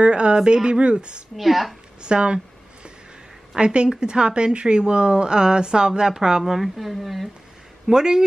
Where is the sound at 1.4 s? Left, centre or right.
Centre.